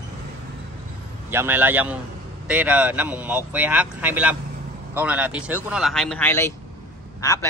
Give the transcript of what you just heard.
Dòng này là dòng TR511VH25. Con này là tỷ số của nó là 22 ly. Áp lên.